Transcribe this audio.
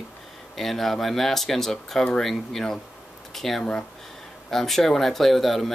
And my mask ends up covering, you know, the camera. I'm sure when I play without a